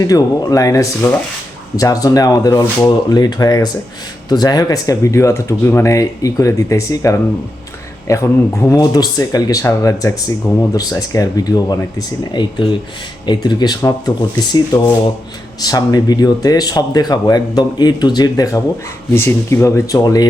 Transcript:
হবো, লাইনে ছিল না, যার জন্য আমাদের অল্প লেট হয়ে গেছে। তো যাই হোক, আজকে ভিডিও এতটুকুই মানে করে দিতেছি, কারণ এখন ঘুমও ধরছে, কালকে সারা রাত জাগছি, ঘুমও ধরছে, আজকে আর ভিডিও বানাইতেছি না, এই তো এইটুকুকে সমাপ্ত করতেছি। তো সামনে ভিডিওতে সব দেখাবো, একদম A to Z দেখাবো, মেশিন কিভাবে চলে।